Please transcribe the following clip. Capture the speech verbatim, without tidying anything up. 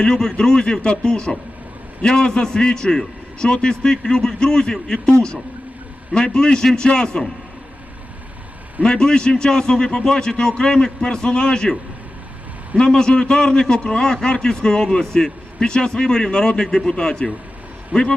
Любих друзів та тушок. Я вас засвідчую, що от із тих любих друзів і тушок найближчим часом, найближчим часом ви побачите окремих персонажів на мажоритарних округах Харківської області під час виборів народних депутатів. Ви